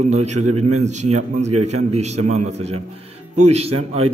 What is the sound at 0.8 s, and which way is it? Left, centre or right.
A man's voice, right.